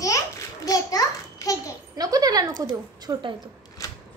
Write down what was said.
देतो, हे घे. नको, त्याला नको देऊ, छोटा आहे तो.